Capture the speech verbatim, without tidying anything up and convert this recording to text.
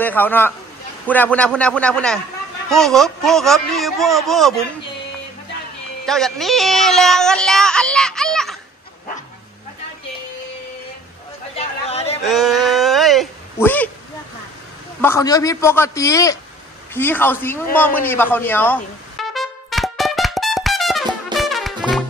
เขาเนาะพูดนะพูดนะพูดนะพูดนะพูดนะพ่อครับพ่อครับนี่พ่อพ่อผม เจ้าหยัดนี่แหละอันละอันละอันละ เอ้ยอุ้ย มาข้าวเหนียวผิดปกติ ผีเข่าสิงมองมือนี่มาข้าวเหนียว